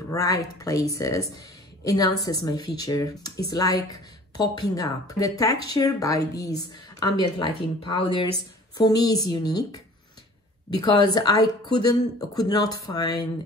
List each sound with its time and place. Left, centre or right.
0.1 s speech: centre
10.8 s speech: centre